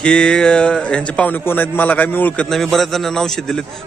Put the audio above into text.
हे यांचे पाहुणे कोण आहेत मला काय मी ओळखत नाही. मी बऱ्याच जणांना औषध दिलेत.